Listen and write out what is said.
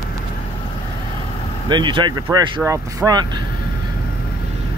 Then you take the pressure off the front.